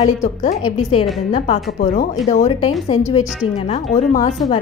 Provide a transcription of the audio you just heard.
தொக்கு எப்படி செய்கிறதுன்னு தான் பார்க்க போகிறோம். இதை ஒரு டைம் செஞ்சு வச்சிட்டிங்கன்னா ஒரு மாதம்.